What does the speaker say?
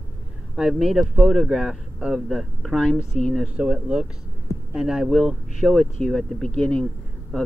I've made a photograph of the crime scene as so it looks, and I will show it to you at the beginning of